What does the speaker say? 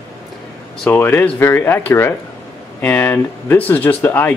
So it is very accurate, and this is just the eye